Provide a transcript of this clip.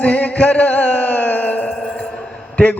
हे खरं ते.